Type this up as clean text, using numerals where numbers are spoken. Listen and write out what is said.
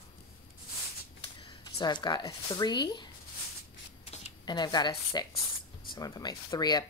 So I've got a 3 and I've got a 6. So I'm going to put my 3 up.